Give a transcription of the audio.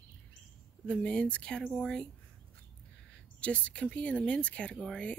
The men's category, just compete in the men's category.